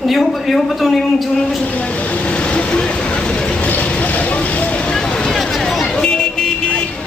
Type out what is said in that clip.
Його потім йому ті наушники.